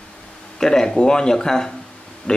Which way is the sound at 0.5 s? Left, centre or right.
Centre.